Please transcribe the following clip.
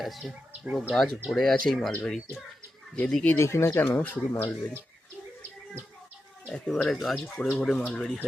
আছে, পুরো গাছ ভরে আছে এই মালবেরিতে। যেদিকেই দেখি না কেন শুধু মালবেরি, একেবারে গাছ ভরে ভরে মালবেরি হয়ে।